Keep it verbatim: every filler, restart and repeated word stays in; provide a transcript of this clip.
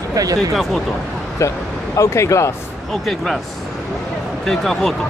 Take a photo. So, OK glass. OK glass. Take a photo.